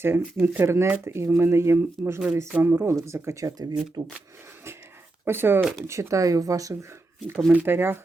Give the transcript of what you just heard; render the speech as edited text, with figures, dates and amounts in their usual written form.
Інтернет, і в мене є можливість вам ролик закачати в YouTube. Ось я читаю в ваших коментарях.